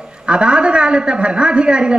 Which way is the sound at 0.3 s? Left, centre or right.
Right.